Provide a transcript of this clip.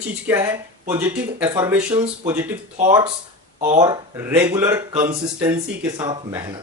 चीज क्या है? Positive affirmations, positive thoughts और रेगुलर कंसिस्टेंसी के साथ मेहनत।